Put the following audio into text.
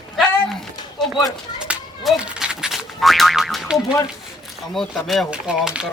એ, ઉભો રહે. ઉભો રહે. અમો તમે હુકમ આમ કરો.